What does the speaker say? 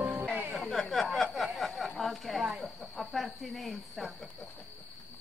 Sì, esatto. Ok, appartenenza.